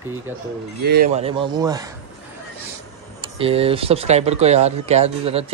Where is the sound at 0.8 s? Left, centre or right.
Right; by 1.9 s centre.